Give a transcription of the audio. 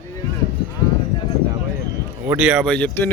1.50 చెప్తే.